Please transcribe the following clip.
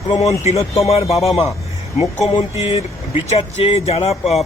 আক্রমণ তিলোত্তমার বাবা মা। মুখ্যমন্ত্রীর বিচার চেয়ে যারা